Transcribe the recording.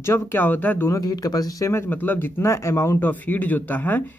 जब क्या होता है, दोनों की heat capacity same है, मतलब जितना amount of heat जो होता है।